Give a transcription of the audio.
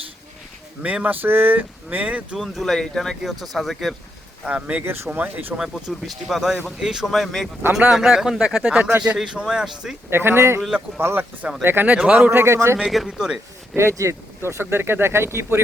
মে মাসে, মে, জুন, জুলাই, এটা নাকি হচ্ছে সাজেকের মেঘের সময়। এই সময় প্রচুর বৃষ্টিপাত হয় এবং এই সময় মেঘ প্রচুর দেখা যায়। আমরা এখন দেখাতে চাচ্ছি যে আমরা সেই সময় আসছি এবং আলহামদুলিল্লাহ খুব ভালো লাগতেছে আমাদের। এবং আমরা এখানে ঝড় উঠে গেছে। বর্তমান মেঘের ভিতরে। এই যে দর্শকদেরকে দেখাই কি।